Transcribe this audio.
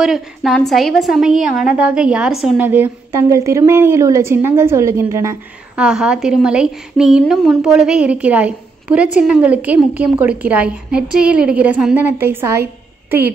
நான் சைவ சமயி ஆனதாக யார் சொன்னது? தங்கள் திருமேனியில் உள்ள சின்னங்கள் சொல்லுகின்றன. ஆஹா திருமலை, நீ இன்னும் முன்போலவே இருக்கிறாய். புறச்சின்னங்களுக்கே முக்கியம் கொடுக்கிறாய். நெற்றியில் இடுகிற சந்தனத்தை சாய்த்து.